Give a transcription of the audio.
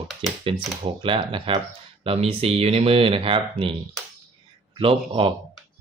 7 เป็น 16 แล้วนะครับ เรามี 4 อยู่ในมือนะครับ นี่ ลบออก